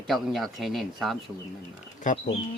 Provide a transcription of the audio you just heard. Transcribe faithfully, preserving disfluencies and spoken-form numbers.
เจ้าก็อยากให้เน้นสามศูนย์นั่นนะครับ ผม